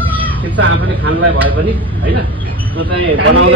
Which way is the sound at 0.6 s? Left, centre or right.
Right.